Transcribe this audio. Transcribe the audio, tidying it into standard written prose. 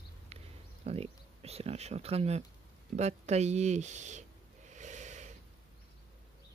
Attendez, je suis en train de me batailler.